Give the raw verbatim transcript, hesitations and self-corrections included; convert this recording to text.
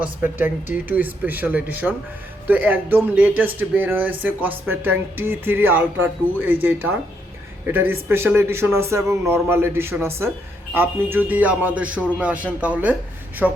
Kospet Tank T two special edition। তো একদম latest বের হয়েছে কসপেট tank T three ultra two. এই যে এটা, এটার স্পেশাল এডিশন আছে এবং নর্মাল এডিশন আছে। আপনি যদি আমাদের শোরুমে আসেন, তাহলে সব।